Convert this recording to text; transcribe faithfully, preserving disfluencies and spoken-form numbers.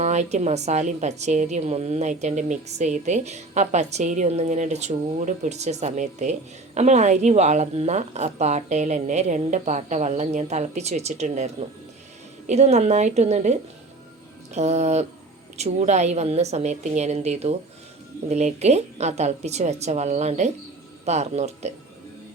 നന്നായിട്ട് മസാലയും പച്ചരിയും ഒന്നായിട്ടുണ്ട് മിക്സ് ചെയ്ത് ആ പച്ചരി ഒന്നിങ്ങനെ ചൂട് പിടിച്ച സമയത്ത് നമ്മൾ അരി വളർന്ന ആ പാട്ടയിൽ തന്നെ രണ്ട് പാട്ട വെള്ളം ഞാൻ തിളപ്പിച്ച് വെച്ചിട്ടുണ്ടായിരുന്നു. ഇത് നന്നായിട്ടൊന്നിട്ട് ചൂടായി വന്ന സമയത്ത് ഞാൻ എന്ത് ചെയ്തു, ഇതിലേക്ക് ആ തിളപ്പിച്ച് വെച്ച വെള്ളമുണ്ട് പാർന്നു കൊടുത്ത്.